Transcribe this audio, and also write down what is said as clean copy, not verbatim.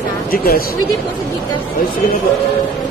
Gcash. Pwede po sa Gcash. Ay, sige na po.